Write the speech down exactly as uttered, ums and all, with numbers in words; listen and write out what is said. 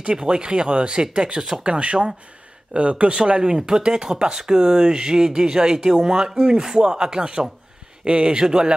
Pour écrire ces textes sur Clinchamp euh, que sur la Lune, peut-être parce que j'ai déjà été au moins une fois à Clinchamp. Et je dois l'avouer.